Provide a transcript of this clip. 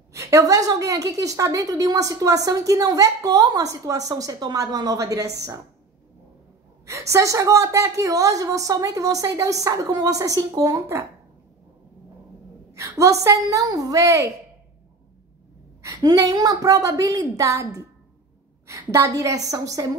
Eu vejo alguém aqui que está dentro de uma situação em que não vê como a situação ser tomada uma nova direção. Você chegou até aqui hoje, somente você e Deus sabe como você se encontra. Você não vê nenhuma probabilidade da direção ser mudada.